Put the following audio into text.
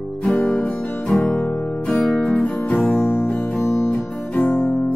(no speech)